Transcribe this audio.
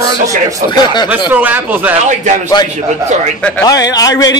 Okay. Let's throw apples at I like demonstration, but it's all right. All right, iRating.